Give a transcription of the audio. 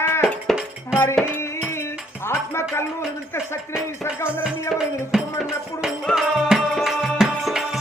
మరి ఆత్మ కళ్ళు పిలిస్తే సత్యదేవి సర్గం ఎవరు పిలుచుకోమన్నప్పుడు.